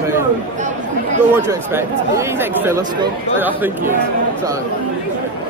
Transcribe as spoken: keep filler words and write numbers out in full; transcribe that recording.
But what do you expect? He's ex-Villa scum, I think he is. So.